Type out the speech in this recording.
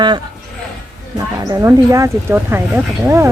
นะคะ เดี๋ยวนนทิยาสิจดให้เด้อค่ะเด้อ